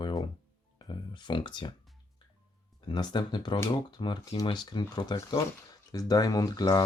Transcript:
Swoją funkcję. Następny produkt marki My Screen Protector to jest Diamond Glass.